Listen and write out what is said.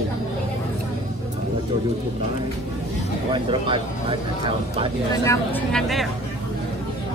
ចូល YouTube ដល់ហើយត្រូវបាយបាយបាយ ញ៉ាំឆ្ងាញ់ទេ។